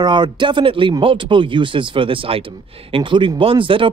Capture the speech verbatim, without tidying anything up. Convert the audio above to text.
Are definitely multiple uses for this item, including ones that are